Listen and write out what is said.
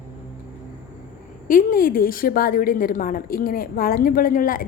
ഇന്ന് ഈ ദേശീയപാതയുടെ നിർമ്മാണം ഇങ്ങനെ വളഞ്ഞു പുളഞ്ഞുള്ള